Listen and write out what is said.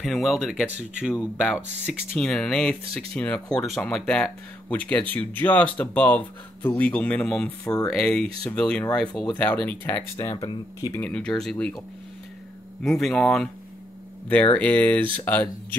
Pin and welded, it gets you to about 16 and an eighth, 16 and a quarter, something like that, which gets you just above the legal minimum for a civilian rifle without any tax stamp and keeping it New Jersey legal. Moving on, there is a